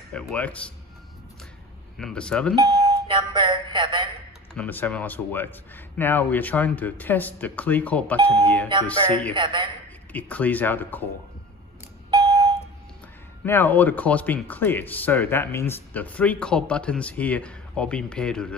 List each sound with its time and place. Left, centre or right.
0.1 s speech: centre
2.0 s speech: centre
2.5 s speech: centre
4.6 s speech: centre
8.2 s a man's voice: centre
10.1 s speech: centre
12.1 s a sound: centre
13.5 s speech: centre